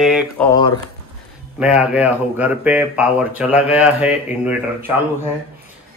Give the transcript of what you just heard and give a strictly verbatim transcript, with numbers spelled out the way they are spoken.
एक और मैं आ गया हूँ घर पे, पावर चला गया है, इन्वर्टर चालू है।